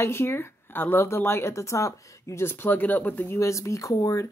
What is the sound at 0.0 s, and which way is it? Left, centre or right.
Speech, left.